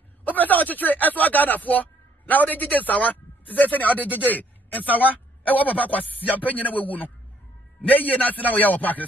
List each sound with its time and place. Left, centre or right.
0.2 s a man's voice: left